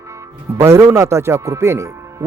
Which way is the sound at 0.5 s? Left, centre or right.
Right.